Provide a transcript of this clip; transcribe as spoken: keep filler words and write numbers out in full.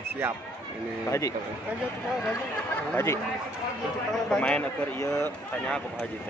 Siap. Ini Pak Haji. Pak Haji. Pemain keur ieu tanya ke Pak Haji.